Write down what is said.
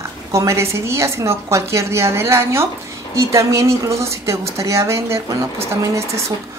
comer ese día, sino cualquier día del año. Y también incluso si te gustaría vender, bueno, pues también este es